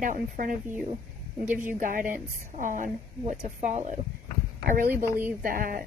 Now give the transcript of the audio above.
Out in front of you and gives you guidance on what to follow. I really believe that.